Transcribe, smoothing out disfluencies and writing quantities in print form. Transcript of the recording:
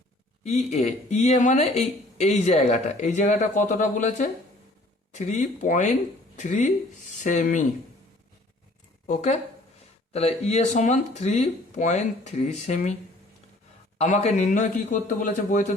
ইএ, ইএ মানে এই জায়গাটা কতটা বলেছে? 3.3 সেমি। ওকে, তাহলে ইএ সমান 3.3 সেমি। আমাকে নির্ণয় কি করতে বলেছে বইতে?